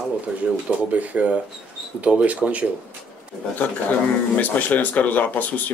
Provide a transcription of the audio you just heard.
Takže u toho bych skončil. Tak my jsme šli dneska do zápasu s tím,